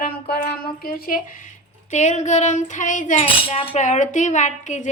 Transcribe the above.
ગરમ કરવા મૂક્યું છે. તેલ ગરમ થઈ જાય એટલે આપણે અડધી વાટકી.